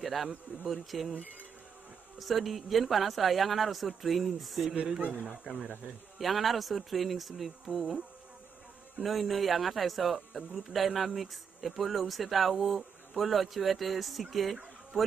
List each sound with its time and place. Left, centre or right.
0.0 s insect: centre
0.7 s speech: centre
2.1 s speech: centre
4.7 s speech: right
6.1 s speech: centre
9.0 s speech: centre